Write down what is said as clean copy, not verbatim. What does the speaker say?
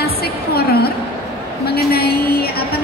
Klasik horor mengenai apa.